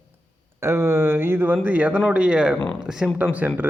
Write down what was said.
இது வந்து எதனுடைய சிம்டம்ஸ் என்று.